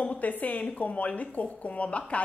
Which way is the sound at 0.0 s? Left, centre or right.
Left.